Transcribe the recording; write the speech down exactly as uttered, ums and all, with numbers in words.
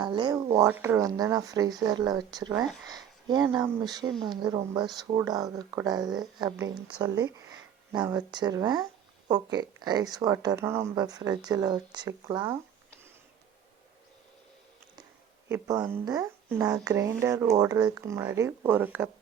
Water வந்து நான் ஃப்ரீசரில் வச்சுருவேன். ஏன்னா மிஷின் வந்து ரொம்ப சூடாகக்கூடாது அப்படின்னு சொல்லி நான் வச்சுருவேன். ஓகே, ஐஸ் வாட்டரும் நம்ம ஃப்ரிட்ஜில் வச்சுக்கலாம். இப்போ வந்து நான் கிரைண்டர் ஓடுறதுக்கு முன்னாடி ஒரு கப்.